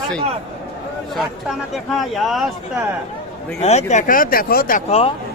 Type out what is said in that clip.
সেই। টানা দেখা আসতা। দেখি, দেখি, দেখো দেখো দেখো।